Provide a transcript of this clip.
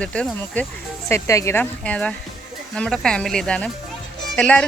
നമുക്ക് സെറ്റാക്കിയിടാം. ഏതാ നമ്മുടെ ഫാമിലി ഇതാണ്. എല്ലാവരും.